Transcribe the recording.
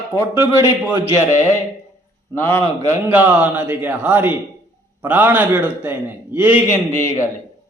ಕೊಟ್ಟು ಬಿಡಿ ಪೂಜ್ಯರೇ, ನಾನು ಗಂಗಾ ನದಿಗೆ ಹಾರಿ ಪ್ರಾಣ ಬಿಡುತ್ತೇನೆ ಈಗಿಂದೀಗಲೇ.